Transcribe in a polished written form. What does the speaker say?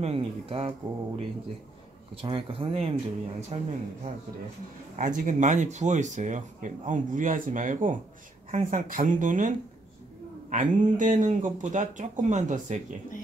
설명이기도 하고 우리 이제 그 정형외과 선생님들 위한 설명이기도 하고 그래요. 아직은 많이 부어 있어요. 너무 무리하지 말고 항상 강도는 안 되는 것보다 조금만 더 세게.